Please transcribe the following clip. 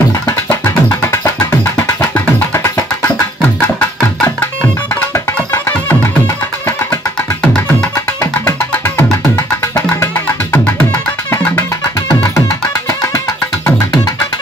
(no speech)